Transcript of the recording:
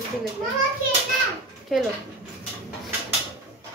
लेते हैं। खेलो।